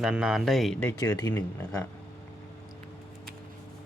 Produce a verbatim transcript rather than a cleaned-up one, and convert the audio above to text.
นานๆได้ได้เจอที่หนึ่งนะครับ